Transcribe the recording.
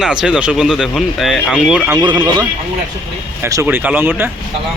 আছে দর্শক বন্ধু দেখুন, আঙ্গুর এখন কত? আঙ্গুর 120। 120। কালো আঙ্গুরটা? কালো।